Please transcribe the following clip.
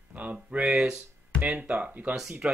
and press enter. You can see it right.